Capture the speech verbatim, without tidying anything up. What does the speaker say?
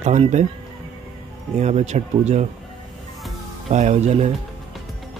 स्थान पे। यहाँ पे छठ पूजा का आयोजन है।